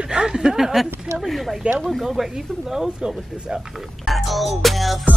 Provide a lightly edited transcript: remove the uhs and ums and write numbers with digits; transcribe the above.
I'm not. I'm just telling you, like, that would go great. Even those go with this outfit. Oh well.